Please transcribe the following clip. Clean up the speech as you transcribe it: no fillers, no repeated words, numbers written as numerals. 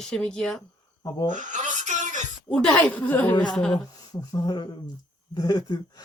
ക്ഷമിക്കുക. അപ്പോ ഉഡായിപ്പ്.